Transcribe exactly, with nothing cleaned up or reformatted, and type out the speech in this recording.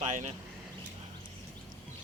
ไปนะ